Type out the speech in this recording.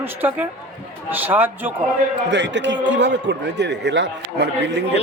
মানুষটাকে সাহায্য করা। কিন্তু এটা কিভাবে করবেন? এই যে হেলা মানে বিল্ডিং যে।